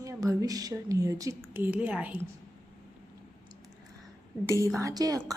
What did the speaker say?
भविष्य नियोजित केले आहे. देवाचे.